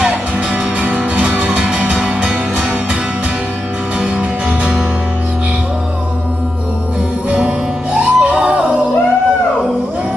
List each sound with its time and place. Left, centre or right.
0.7 s music: right
7.2 s music: right